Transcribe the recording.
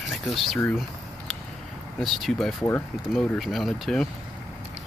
That goes through this 2x4 that the motor's mounted to.